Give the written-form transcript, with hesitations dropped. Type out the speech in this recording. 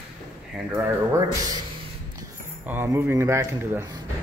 Hand dryer works. Moving back into the